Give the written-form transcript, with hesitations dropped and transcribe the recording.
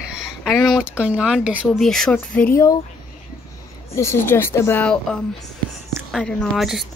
I don't know what's going on. This will be a short video. This is just about, I don't know, I just